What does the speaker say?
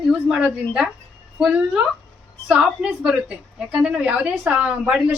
Use ಮಾಡೋದ್ರಿಂದ full softness ಬರುತ್ತೆ. ಯಾಕಂದ್ರೆ ನಾವು ಯಾವುದೇ ಬಾಡಿ.